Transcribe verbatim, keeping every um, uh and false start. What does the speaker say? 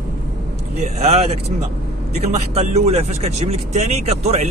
هذاك تما ديك المحطة الأولى فاش كتجي من الثاني كدور على.